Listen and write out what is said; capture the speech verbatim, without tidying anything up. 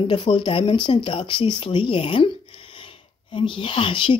Wonderful Diamonds and Doxies, Leanne. And yeah, she